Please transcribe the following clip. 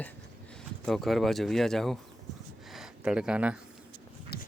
તો ઘર બાજુ વ્યા જાઉં તડકાના.